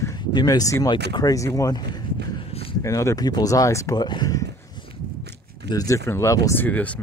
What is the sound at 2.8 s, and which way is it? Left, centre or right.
Speech, left.